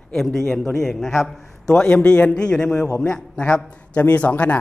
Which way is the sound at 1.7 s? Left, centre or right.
Centre.